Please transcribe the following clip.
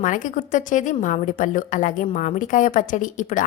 మనకి గుర్తొచ్చేది మామిడి పళ్ళు, అలాగే మామిడికాయ పచ్చడి. ఇప్పుడు.